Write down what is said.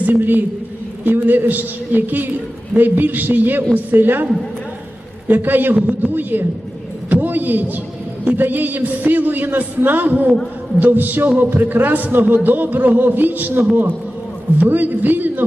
Землі, і вони, який найбільше є у селян, яка їх годує, поїть і дає їм силу і наснагу до всього прекрасного, доброго, вічного, вільного.